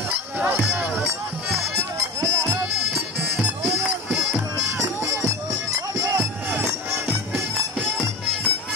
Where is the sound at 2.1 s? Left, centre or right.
Right.